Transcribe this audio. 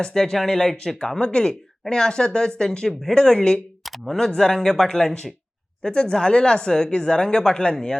रस्त्याची आणि लाईटची कामं केली आणि अशातच त्यांची भेट घडली मनोज जरांगे पाटलांची. त्याचं झालेलं असं की जरांगे पाटलांनी.